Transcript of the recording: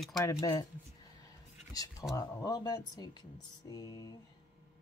Quite a bit. I should pull out a little bit so you can see.